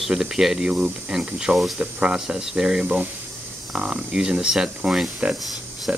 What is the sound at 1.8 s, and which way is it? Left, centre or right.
Speech, centre.